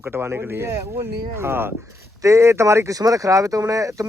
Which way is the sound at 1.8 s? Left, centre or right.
Right.